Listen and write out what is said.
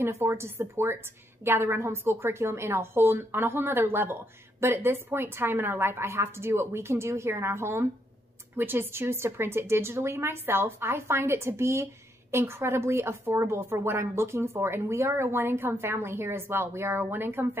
Can afford to support Gather Round Homeschool curriculum on a whole nother level. But at this point in time in our life, I have to do what we can do here in our home, which is choose to print it digitally myself. I find it to be incredibly affordable for what I'm looking for. And we are a one-income family here as well. We are a one-income